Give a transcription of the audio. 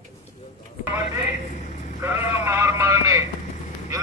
కాబట్టి కరోనా మహమ్మారిని.